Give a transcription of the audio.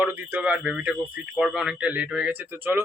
দিতে হবে, আর বেবিটাকেও ফিট করবে, অনেকটা লেট হয়ে গেছে। তো চলো।